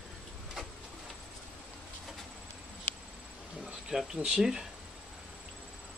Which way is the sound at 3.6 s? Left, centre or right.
Centre.